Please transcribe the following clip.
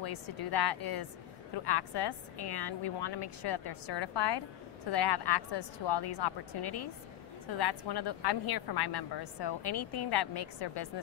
Ways to do that is through access, and we want to make sure that they're certified so they have access to all these opportunities. So that's one of the, I'm here for my members, so anything that makes their business